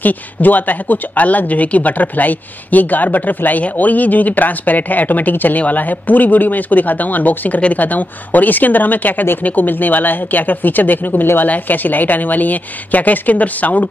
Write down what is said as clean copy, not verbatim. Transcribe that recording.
कि जो आता है कुछ अलग जो है कि बटरफ्लाई, ये गार बटरफ्लाई है और ये जो है कि ट्रांसपेरेंट है, ऑटोमेटिक चलने वाला है। पूरी वीडियो में इसको दिखाता हूँ, अनबॉक्सिंग करके दिखाता हूँ और इसके अंदर हमें क्या क्या देखने को मिलने वाला है, क्या क्या फीचर देखने को मिलने वाला है, कैसी लाइट आने वाली है, क्या क्या इसके अंदर साउंड।